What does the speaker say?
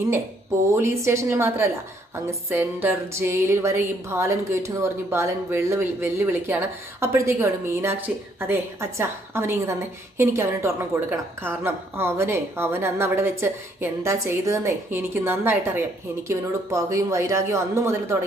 നിന്നെ പോലീസ് സ്റ്റേഷനിൽ മാത്രമല്ല അങ്ങ് സെൻട്രൽ ജയിലിൽ വരെ ഈ ബാലൻ കേറ്റെന്ന് പറഞ്ഞ് ബാലൻ വെല്ലുവിളിക്കുകയാണ്. അപ്പോഴത്തേക്കാണ് മീനാക്ഷി, അതെ അച്ഛാ അവനെ ഇങ്ങ് തന്നെ, എനിക്ക് അവനിട്ട് ഒരെണ്ണം കൊടുക്കണം. കാരണം അവൻ അന്ന് അവിടെ വെച്ച് എന്താ ചെയ്തതെന്നേ എനിക്ക് നന്നായിട്ടറിയാം. എനിക്കിവനോട് പകയും വൈരാഗ്യവും അന്നു മുതൽ തുടങ്ങി.